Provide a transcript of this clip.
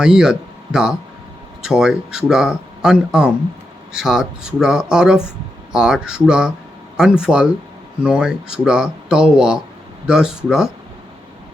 মাইদা, 6 সূরা আনআম, 7 সূরা আরাফ, 8 সূরা আনফাল, 9 সূরা তাওবা, 10 সূরা।